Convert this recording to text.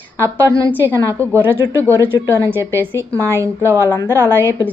అప్పటి నుంచి ఇక నాకు గొర్రె జుట్టు గొర్రె జుట్టు అని చెప్పేసి మా ఇంట్లో వాళ్ళందరూ అలాగే.